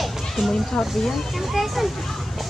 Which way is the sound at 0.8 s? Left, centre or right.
Left.